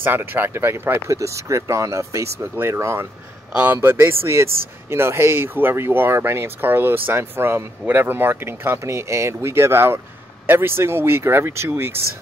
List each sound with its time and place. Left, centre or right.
0.0 s speech: right